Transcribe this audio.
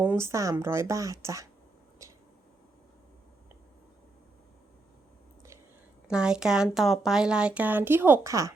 องค์300 บาทจ้ะ รายการต่อไปรายการที่ 6 ค่ะ